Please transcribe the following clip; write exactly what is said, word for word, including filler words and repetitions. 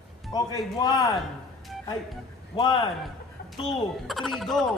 Okay, one. Ay, one, two, three, go!